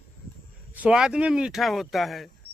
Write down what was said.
स्वाद में मीठा होता है।